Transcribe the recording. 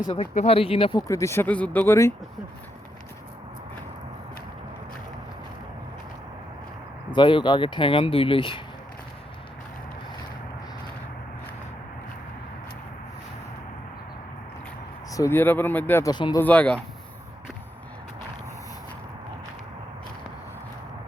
বেঁচে থাকতে পারি কিনা প্রকৃতির সাথে যুদ্ধ করি। যাই হোক, আগে ঠ্যাঙান দুই লই। সৌদি আরবের মধ্যে এত সুন্দর জায়গা।